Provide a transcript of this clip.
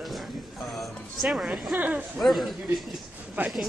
Samurai. Whatever. Viking.